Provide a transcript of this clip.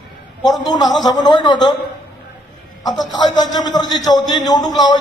परंतु नानासाहेबांना वाईट वाटत. आता काय त्यांच्या मित्राची इच्छा होती निवडणूक लावायची.